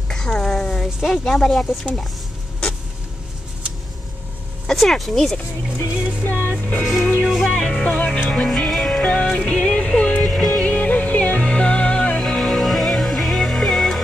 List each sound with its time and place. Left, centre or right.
0.1 s a sound: centre
1.0 s speech: centre
1.7 s speech: centre
4.6 s speech: centre
6.2 s music: left
7.2 s music: centre
7.9 s music: left
8.5 s music: centre